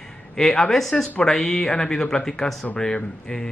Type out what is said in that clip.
A veces por ahí han habido pláticas sobre